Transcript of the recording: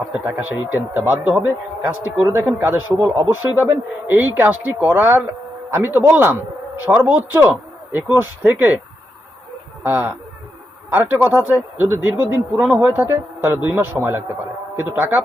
আপনার টাকা সে রিটার্ন দিতে বাধ্য হবে। কাজটি করে দেখেন, কাজের সুফল অবশ্যই পাবেন। এই কাজটি করার আমি তো বললাম সর্বোচ্চ 21 থেকে, আরেকটা কথা আছে, যদি দীর্ঘদিন পুরনো হয়ে থাকে তাহলে 2 মাস সময় লাগতে পারে, কিন্তু টাকা।